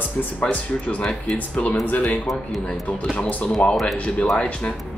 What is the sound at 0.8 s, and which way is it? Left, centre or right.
Speech, left.